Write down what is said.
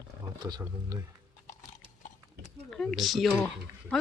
아따, 잘 먹네. 귀여워.